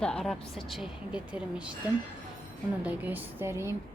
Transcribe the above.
Da Arap saçı getirmiştim. Bunu da göstereyim.